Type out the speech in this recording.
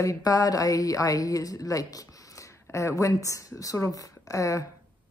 Bad. I like went sort of.